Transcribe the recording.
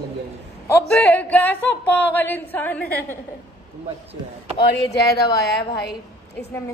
अबे कैसा पागल इंसान है। तुम अच्छे हो। और ये जयदेव आया है भाई, इसने अपने।